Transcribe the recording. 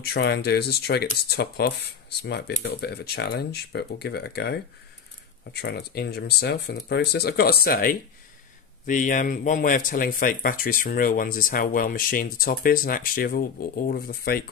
Try and do is just try to get this top off. This might be a little bit of a challenge, but we'll give it a go. I'll try not to injure myself in the process. I've got to say, the one way of telling fake batteries from real ones is how well machined the top is, and actually of all of the fake